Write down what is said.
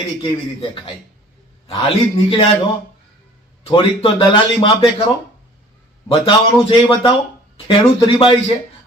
કેવી રીતે ખાય? હાલી જ નીકળ્યા છો, થોડીક તો દલાલી માપે કરો. બતાવવાનું છે એ બતાવો. ખેડૂત રીબાઈ છે.